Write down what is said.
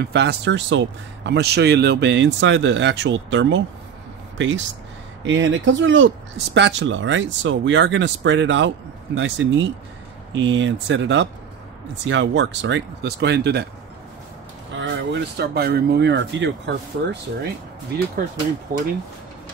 Faster. So I'm going to show you a little bit inside the actual thermal paste, and it comes with a little spatula, right? So we are going to spread it out nice and neat and set it up and see how it works. All right, let's go ahead and do that. All right, we're going to start by removing our video card first. All right, video card is very important.